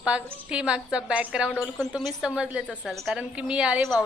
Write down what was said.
पाठीमागचा बॅकग्राऊंड ओळखून तुम्ही समजलेच असाल, कारण की मी आले.